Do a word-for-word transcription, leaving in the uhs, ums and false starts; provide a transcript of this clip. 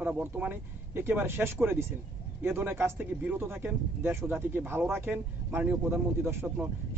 বর্তমানে একেবারে শেষ করে দিছেন। এ ধরনের কাজ থেকে বিরত থাকেন, দেশ ও জাতিকে ভালো রাখেন। মাননীয় প্রধানমন্ত্রী দেশরত্ন।